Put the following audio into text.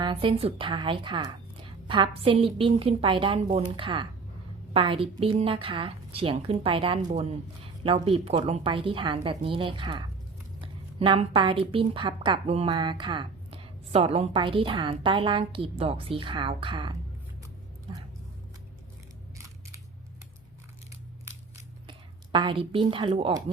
เส้นสุดท้ายค่ะ พับเส้นริบบิ้นขึ้นไปด้านบนค่ะ ปลายริบบิ้นนะคะ เฉียงขึ้นไปด้านบน เราบีบกดลงไปที่ฐานแบบนี้เลยค่ะ นำปลายริบบิ้นพับกลับลงมาค่ะ สอดลงไปที่ฐานใต้ล่างกลีบดอกสีขาวค่ะ ปลายริบบิ้นทะลุออก